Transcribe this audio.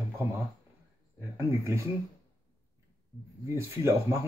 Komma angeglichen, wie es viele auch machen.